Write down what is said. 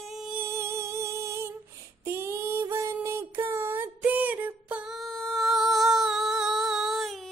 தேவனை காத்திருப்பாய்.